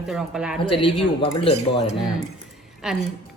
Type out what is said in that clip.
จะลองปลาร้า มัน ด้วย จะรีวิวว่ามันเลิศบอเลยนะ อัน